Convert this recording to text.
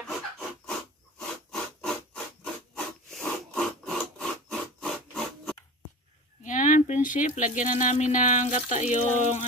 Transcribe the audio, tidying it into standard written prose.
Yan, friendship. Lagyan na namin ng gata yung